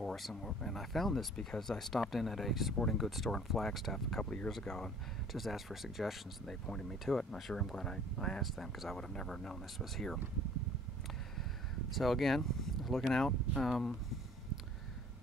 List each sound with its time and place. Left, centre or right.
0.0 s speech: centre
4.2 s speech: centre
4.5 s speech: centre
6.6 s speech: centre
11.9 s speech: centre